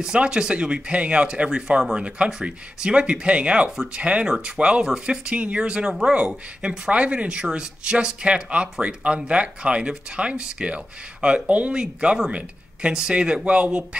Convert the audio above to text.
It's not just that you'll be paying out to every farmer in the country. So you might be paying out for 10 or 12 or 15 years in a row, and private insurers just can't operate on that kind of time scale. Only government can say that, well, we'll